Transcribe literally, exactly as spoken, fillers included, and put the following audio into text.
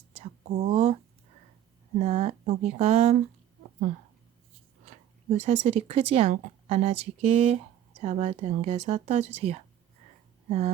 잡고 하나, 여기가 음, 요 사슬이 크지 않, 않아지게 잡아당겨서 떠주세요. 하나.